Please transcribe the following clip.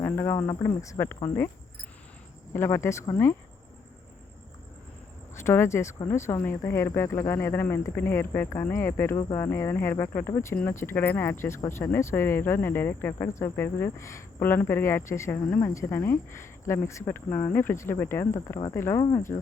ఎండగా ఉన్నప్పుడు మిక్సీ పెట్టుకోండి. ఇలా పట్టేసుకొని స్టోరేజ్ చేసుకోండి. సో మిగతా హెయిర్ ప్యాక్లు కానీ, ఏదైనా మెంతిపిండి హెయిర్ ప్యాక్ కానీ, పెరుగు కానీ, ఏదైనా హెయిర్ ప్యాక్ పెట్టేటప్పుడు చిన్న చిటికెడైనా యాడ్ చేసుకోవచ్చు అండి. సో ఈరోజు నేను direct hair pack, so పెరుగు, పుల్లని పెరుగు యాడ్ చేశానండి, మంచిదని. ఇలా మిక్సీ పెట్టుకున్నానండి, ఫ్రిడ్జ్లో పెట్టాను. దాని తర్వాత ఇలా.